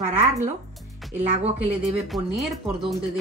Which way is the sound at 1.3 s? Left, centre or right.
Centre.